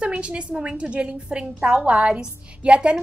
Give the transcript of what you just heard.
Justamente nesse momento de ele enfrentar o Ares, e até no